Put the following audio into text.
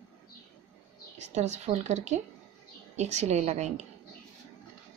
इस तरह से फोल्ड करके एक सिलाई लगाएंगे।